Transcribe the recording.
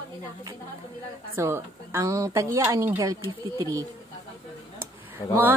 So, ang tag-iya aning Hill 53 mao.